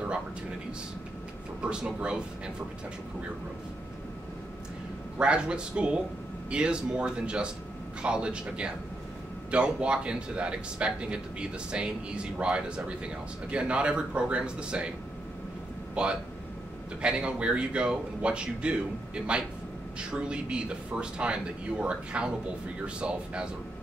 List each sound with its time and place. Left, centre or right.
1.6 s speech: centre
5.2 s speech: centre
15.9 s speech: centre